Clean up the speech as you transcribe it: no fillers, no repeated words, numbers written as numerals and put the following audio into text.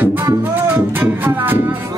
Vamos.